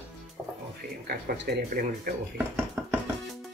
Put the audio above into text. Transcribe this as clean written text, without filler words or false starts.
Of ചെയ്യും. കുറച്ച് കരിവേപ്പിലയും കൂടി ഇട്ട് ഓഫ് ചെയ്യും.